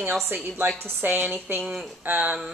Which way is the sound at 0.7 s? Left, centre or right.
Right.